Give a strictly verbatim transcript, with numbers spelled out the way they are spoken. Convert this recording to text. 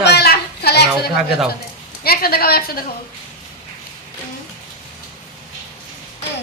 না, তাহলে একসাথে ওকে আগে দাও। একসাথে খাবো, একসাথে খাবো। হুম।